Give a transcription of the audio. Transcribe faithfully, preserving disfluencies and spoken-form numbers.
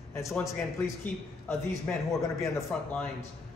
And so once again, please keep uh, these men who are gonna be on the front lines.